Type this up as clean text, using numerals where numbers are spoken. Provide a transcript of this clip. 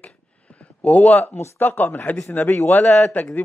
وهو مستقى من حديث النبي ولا تكذبوا.